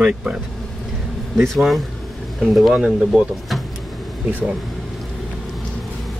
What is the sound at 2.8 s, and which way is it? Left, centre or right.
Speech, centre.